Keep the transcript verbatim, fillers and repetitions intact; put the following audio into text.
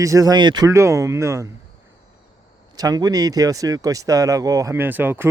이 세상에 둘도 없는 장군이 되었을 것이다 라고 하면서 그.